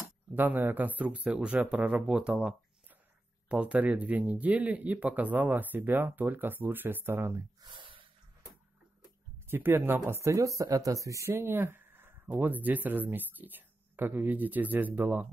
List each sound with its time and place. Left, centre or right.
0.3 s speech: right
7.2 s speech: right
9.5 s speech: right
10.3 s speech: right
11.2 s speech: right